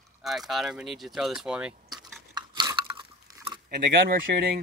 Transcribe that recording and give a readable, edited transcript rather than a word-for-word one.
All right, Connor, I'm gonna need you to throw this for me. And the gun we're shooting